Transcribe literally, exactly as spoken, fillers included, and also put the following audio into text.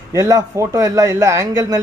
ಎಲ್ಲ ಫೋಟೋ ಎಲ್ಲ ಎಲ್ಲ ಆಂಗಲ್ ನಲ್ಲಿ.